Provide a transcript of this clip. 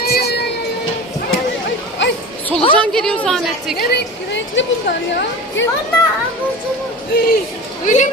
Ay. Solucan geliyor zannettik. Ne renkli, renkli bunlar ya. Gel. Ana abur cubur. Öyle.